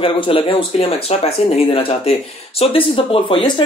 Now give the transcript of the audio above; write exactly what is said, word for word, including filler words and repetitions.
वगैरह कुछ अलग है, उसके लिए हम एक्स्ट्रा पैसे नहीं देना चाहते। So this is the poll for yesterday.